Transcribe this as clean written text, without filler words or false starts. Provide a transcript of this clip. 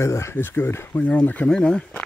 Weather is good when you're on the Camino.